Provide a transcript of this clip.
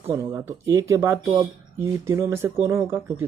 कौन होगा? तो ए के बाद तो अब ये तीनों में से कौन होगा, क्योंकि।